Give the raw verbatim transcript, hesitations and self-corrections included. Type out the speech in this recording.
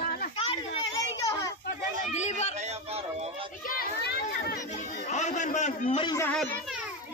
Augan ba मरी साहब।